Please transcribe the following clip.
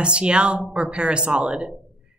STL or Parasolid.